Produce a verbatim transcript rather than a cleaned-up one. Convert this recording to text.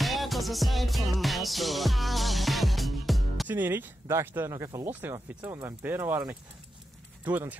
There goes a sight from my soul. Cindy en ik dachten nog even los te gaan fietsen, want mijn benen waren echt dood aan het.